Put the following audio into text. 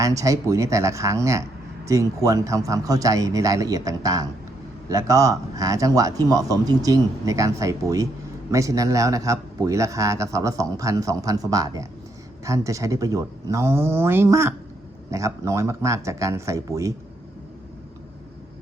การใช้ปุ๋ยในแต่ละครั้งเนี่ยจึงควรทำความเข้าใจในรายละเอียดต่างๆ แล้วก็หาจังหวะที่เหมาะสมจริง ๆ ในการใส่ปุ๋ย ไม่เช่นนั้นแล้วนะครับ ปุ๋ยราคากระสอบละ 2,000 2,000 กว่าบาทเนี่ย ท่านจะใช้ได้ประโยชน์น้อยมาก นะครับ น้อยมากๆจากการใส่ปุ๋ย